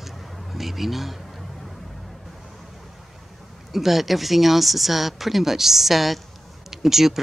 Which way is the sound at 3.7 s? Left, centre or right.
Centre.